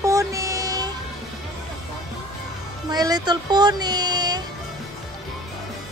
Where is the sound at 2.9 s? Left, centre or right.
Centre.